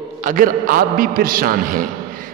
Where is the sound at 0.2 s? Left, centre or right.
Right.